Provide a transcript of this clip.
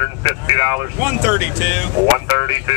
$150. 132. 132.